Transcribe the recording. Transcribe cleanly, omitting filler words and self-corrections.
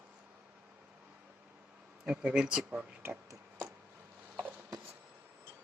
Okay, वेलची powder टाकते.